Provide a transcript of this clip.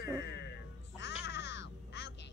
So.